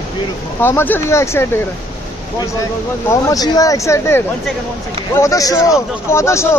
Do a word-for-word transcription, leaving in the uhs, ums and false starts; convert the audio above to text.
How much are you excited? How much you are excited? One second, one second. For the show, for the show.